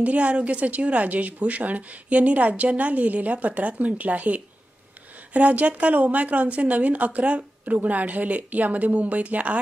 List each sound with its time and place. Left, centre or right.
0.0 s a woman's voice: right